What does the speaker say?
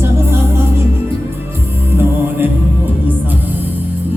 ใจ นอแนวอีสาน